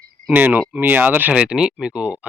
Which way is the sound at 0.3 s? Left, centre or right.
Right.